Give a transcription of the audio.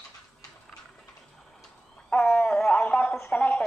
I got disconnected.